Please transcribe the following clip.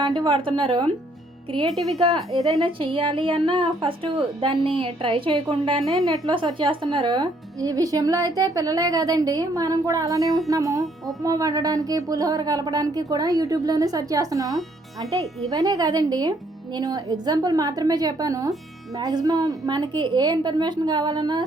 ఇలాంటివి వాడుతున్నారు. క్రియేటివ్గా ఏదైనా చెయ్యాలి అన్నా ఫస్ట్ దాన్ని ట్రై చేయకుండానే నెట్లో సెర్చ్ చేస్తున్నారు. ఈ విషయంలో అయితే పిల్లలే కాదండి, మనం కూడా అలానే ఉంటున్నాము. ఉప్మా వండడానికి, పులిహోర కలపడానికి కూడా యూట్యూబ్లోనే సెర్చ్ చేస్తున్నాం. అంటే ఇవనే కాదండి, నేను ఎగ్జాంపుల్ మాత్రమే చెప్పాను. మ్యాక్సిమం మనకి ఏ ఇన్ఫర్మేషన్ కావాలన్నా.